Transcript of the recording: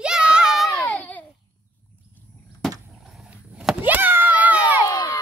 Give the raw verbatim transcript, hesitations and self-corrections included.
Yeah! Yeah!